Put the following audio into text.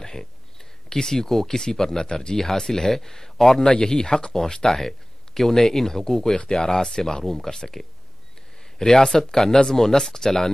हैं। किसी को किसी पर न तरजीह हासिल है और न यही हक पहुंचता है कि उन्हें इन हुकूक व इख्तियारात से महरूम कर सके। रियासत का नज़्म व नस्क चलाने।